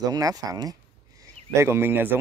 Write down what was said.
Giống lá phẳng ấy. Đây của mình là giống.